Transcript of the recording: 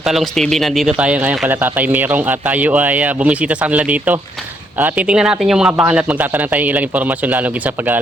Talongs TV, nandito tayo ngayon kala Tatay Merong at tayo ay bumisita sa kanila dito. Titingnan natin yung mga baka at magtatanong tayo ng ilang impormasyon lalo sa pag.